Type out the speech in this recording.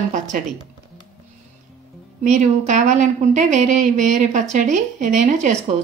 పచ్చడి. మీరు కావాలనుకుంటే వేరే వేరే పచ్చడి ఏదైనా చేసుకోవచ్చు.